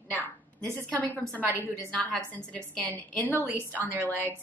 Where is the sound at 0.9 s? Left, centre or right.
Centre.